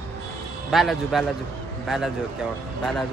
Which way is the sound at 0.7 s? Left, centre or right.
Centre.